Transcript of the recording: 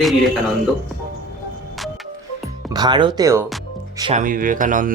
বিবেকানন্দ। ভারতেও স্বামী বিবেকানন্দ।